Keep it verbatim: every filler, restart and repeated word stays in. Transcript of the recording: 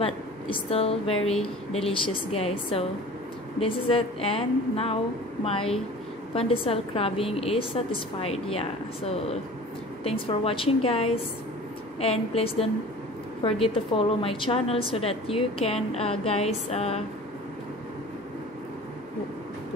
But it's still very delicious, guys. So this is it, and now my pandesal craving is satisfied. Yeah, so thanks for watching, guys, and please don't forget to follow my channel so that you can uh, guys uh,